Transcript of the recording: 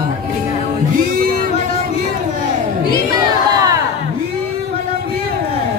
Viva la Virgen! Viva! Viva la Virgen!